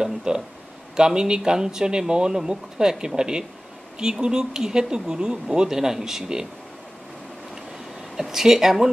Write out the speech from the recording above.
অন্তর। কামিনী কাঞ্চনে মন মুগ্ধ একেবারে, কি গুরু কি হেতু গুরু বোধ নাহি শিরে। সে এমন।